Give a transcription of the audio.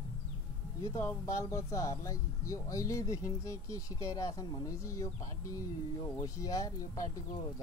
यो त अब बालबच्चाहरूलाई यो अहिलेदेखि चाहिँ के सिकाइरहेछन् भने चाहिँ यो पार्टी यो होसियार, यो पार्टीको।